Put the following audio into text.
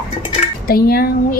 તો અહીંયા હું